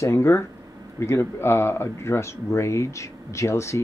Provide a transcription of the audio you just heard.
Anger. We could address rage, jealousy,